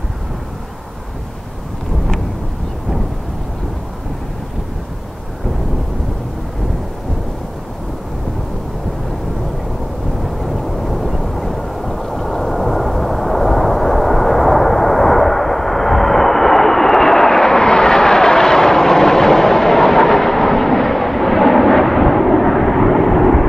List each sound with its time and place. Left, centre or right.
10.2 s vehicle: centre